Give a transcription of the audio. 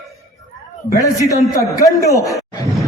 ಬೆಳೆಸಿದಂತ ಗಂಡು.